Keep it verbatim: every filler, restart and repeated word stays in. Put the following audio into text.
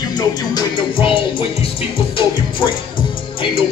You know you in the wrong when you speak before you pray. Ain't no.